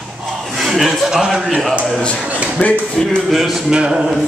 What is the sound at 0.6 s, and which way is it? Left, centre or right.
A man's voice, centre.